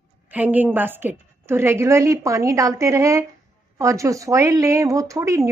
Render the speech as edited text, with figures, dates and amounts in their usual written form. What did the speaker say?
Hanging basket. तो regularly पानी डालते रहें और जो सॉइल लें वो थोड़ी।